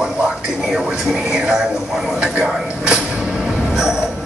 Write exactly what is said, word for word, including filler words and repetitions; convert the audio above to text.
One locked in here with me, and I'm the one with the gun.